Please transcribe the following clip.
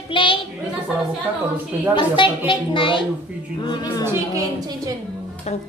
Plate. Questo con l'avvocato all'ospedale gli ha fatto Basta plate, pignorare gli uffici dell'ospedale. Chicken, chicken. Pang.